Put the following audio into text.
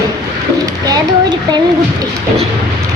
ഏതോ ഒരു പെൺകുട്ടി.